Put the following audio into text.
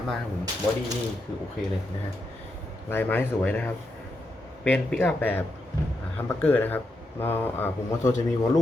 มากครับผม body นี่คือโอเคเลยนะฮะ ลายไม้สวยนะครับ เป็นปิกอัพแบบ humbucker นะครับมาปุ่ม control จะมี volume.